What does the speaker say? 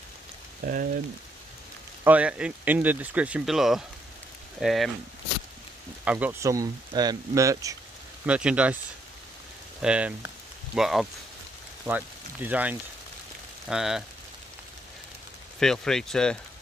Oh yeah, in the description below, I've got some merchandise, what I've like designed. Feel free to